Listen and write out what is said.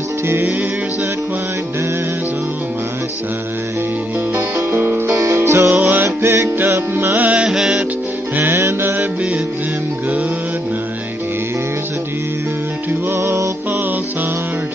Tears that quite dazzle my sight. So I picked up my hat and I bid them good night. Here's adieu to all false.